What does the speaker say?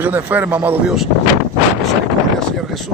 Enferma, amado Dios. Misericordia, Señor Jesús.